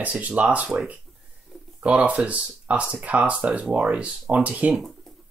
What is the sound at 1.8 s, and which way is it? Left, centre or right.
Speech, right.